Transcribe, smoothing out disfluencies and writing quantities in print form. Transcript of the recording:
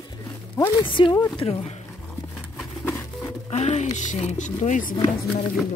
Olha esse outro. Ai, gente, dois vasos maravilhosos.